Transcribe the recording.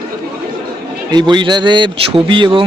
এই বইটাতে ছবি এবং